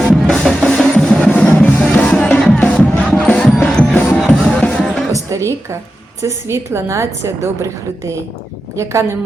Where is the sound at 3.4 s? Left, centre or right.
Centre.